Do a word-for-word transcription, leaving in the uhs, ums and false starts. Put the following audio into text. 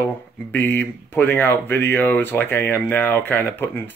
Be putting out videos like I am now, kind of putting